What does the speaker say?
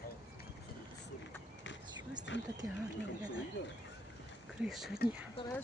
Щось там таке гарне виглядає. Криші одні.